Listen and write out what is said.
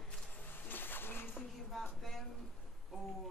Were you thinking about them or?